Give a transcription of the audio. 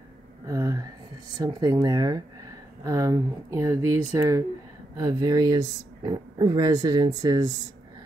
Something there. You know, these are various residences.